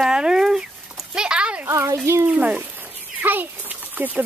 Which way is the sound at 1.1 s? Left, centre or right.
Centre.